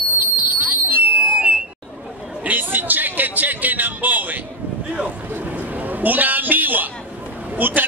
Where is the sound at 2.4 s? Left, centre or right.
Right.